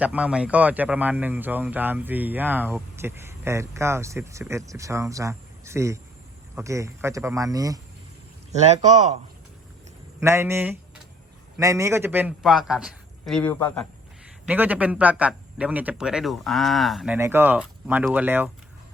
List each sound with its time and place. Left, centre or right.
0.0 s a man's voice: centre; by 9.1 s right
10.2 s a man's voice: centre